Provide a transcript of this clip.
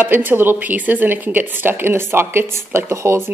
Up into little pieces, and it can get stuck in the sockets, like the holes in